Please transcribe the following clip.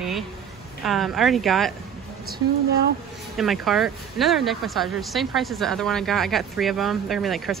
I already got two now in my cart. Another neck massager, same price as the other one I got. I got three of them. They're gonna be like Christmas.